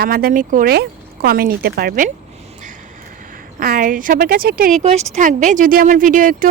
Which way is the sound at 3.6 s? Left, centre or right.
Right.